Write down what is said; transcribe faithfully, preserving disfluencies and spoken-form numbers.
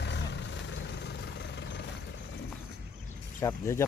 ครับเดี๋ยวจะ